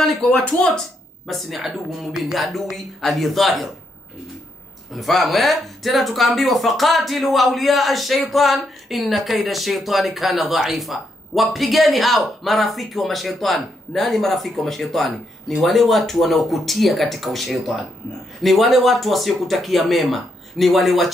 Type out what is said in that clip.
Kwa watu wote, basi ni adui mubin, ni adui aliyedhahir. Unafahamu eh? Tena tukaambiwa faqatilu awliya ash-shaytan inna kaida ash-shaytani kana dhaifa, wapigeni hao marafiki wa mashaitani. Nani marafiki wa mashaitani? Ni wale watu wanaokutia katika ushaitani, ni wale watu wasiokutakia mema, ni wale.